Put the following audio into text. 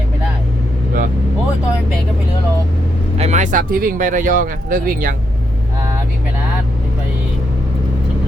กไม่ได้ เหรอ โอ้ยตอนแบกก็ไม่เหลือหรอก ไอ้ไม้สับที่วิ่งไประยองอะเลิกวิ่งยัง วิ่งไปนะวิ่งไป